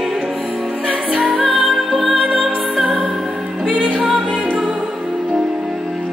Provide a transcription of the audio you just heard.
난 상관없어 위험해도.